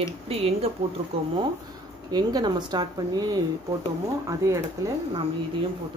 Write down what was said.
எப்படி எங்கே போட்டிருக்கோமோ, எங்கே நம்ம ஸ்டார்ட் பண்ணி போட்டோமோ அதே இடத்துல நாம் இதையும் போட்டு.